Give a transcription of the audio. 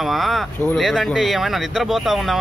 లేదంటే ఏమైనా నిద్రపోతా ఉన్నావా?